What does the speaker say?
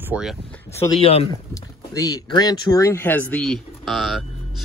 For you. So the Grand Touring has the